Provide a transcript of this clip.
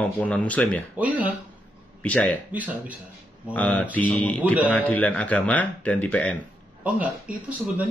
Maupun non muslim ya? Oh iya. Bisa ya? Bisa, bisa. Mau Di pengadilan agama dan di PN. Oh enggak, itu sebenarnya.